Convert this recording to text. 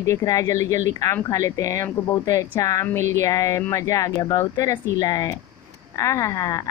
देख रहा है जल्दी जल्दी आम खा लेते हैं, हमको बहुत अच्छा आम मिल गया है, मजा आ गया, बहुत रसीला है। आहा।